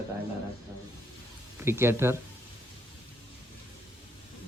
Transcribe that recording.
Cricketer.